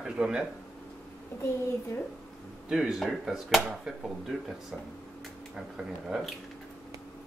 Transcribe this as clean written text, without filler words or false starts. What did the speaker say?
Que je dois mettre? Des œufs. Deux œufs, parce que j'en fais pour deux personnes. Un premier œuf.